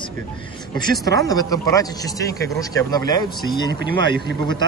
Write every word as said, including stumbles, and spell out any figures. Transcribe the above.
Вообще странно, в этом аппарате частенько игрушки обновляются, и я не понимаю, их либо вытаскивают,